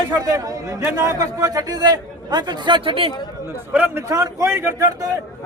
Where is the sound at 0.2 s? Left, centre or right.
Right.